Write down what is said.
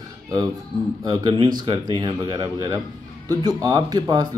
Convince करते हैं वगैरह वगैरह। तो जो आपके पास।